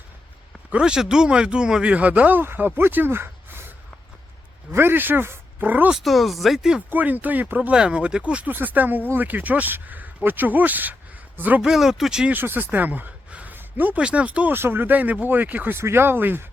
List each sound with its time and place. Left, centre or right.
0.7 s speech: centre; by 3.7 s right
4.7 s speech: right
5.9 s speech: centre
6.9 s speech: right
11.6 s speech: centre
12.3 s speech: right
14.5 s speech: right